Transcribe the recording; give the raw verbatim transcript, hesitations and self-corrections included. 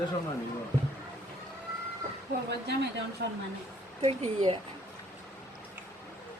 সম্মান। জামাই যেমন সম্মানে। তো কি?